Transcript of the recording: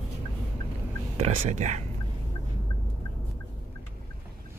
Terus saja.